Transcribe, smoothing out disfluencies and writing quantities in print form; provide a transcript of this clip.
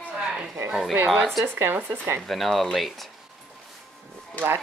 Okay. Holy hot. Wait, what's this kind? What's this kind? Vanilla late.